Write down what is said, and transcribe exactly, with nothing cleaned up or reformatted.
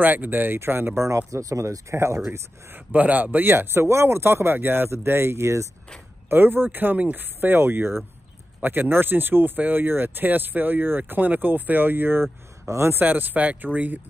Track today, trying to burn off some of those calories. But, uh, but yeah, so what I want to talk about, guys, today is overcoming failure, like a nursing school failure, a test failure, a clinical failure, an unsatisfactory.